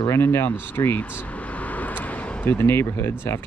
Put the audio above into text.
Running down the streets through the neighborhoods after